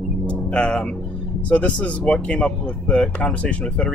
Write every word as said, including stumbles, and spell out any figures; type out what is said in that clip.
Um, so this is what came up with the conversation with Federico.